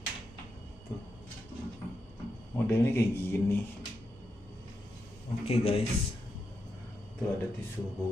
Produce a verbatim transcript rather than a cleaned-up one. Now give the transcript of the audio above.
Tuh. Modelnya kayak gini. Oke guys, tuh ada tisu.